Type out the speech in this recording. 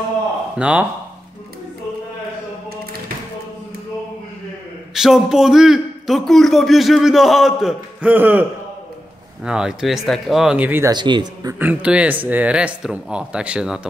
No. Szampony? To kurwa bierzemy na chatę. No i tu jest tak, o, nie widać nic. Tu jest restroom, o, tak się na to.